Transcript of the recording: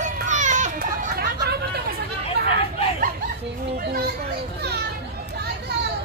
Sumubo pa.